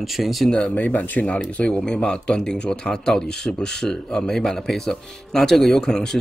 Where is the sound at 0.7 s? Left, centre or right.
Left.